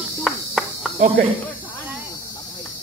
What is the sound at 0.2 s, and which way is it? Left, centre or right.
Cricket, centre.